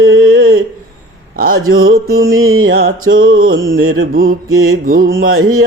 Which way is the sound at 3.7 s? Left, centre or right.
Right.